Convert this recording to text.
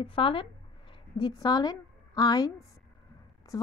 Die Zahlen 1,